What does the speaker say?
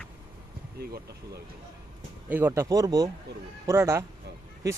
এই ঘরটা সোজা হয়েছে। এই ঘরটা পড়বো? করবো। পুরাটা। হ্যাঁ।